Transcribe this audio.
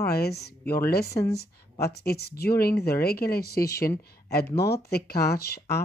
Your lessons, but it's during the regular session and not the catch-up.